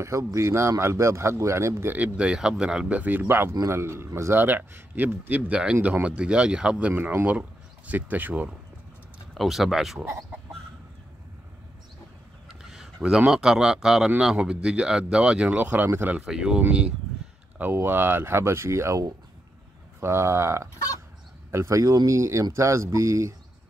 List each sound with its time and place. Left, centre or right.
0.0 s a man's voice: right
2.1 s speech: centre
3.0 s a man's voice: right
5.5 s speech: centre
5.8 s speech: right
9.3 s speech: centre
12.4 s a sound: centre
13.3 s speech: centre
17.6 s a man's voice: right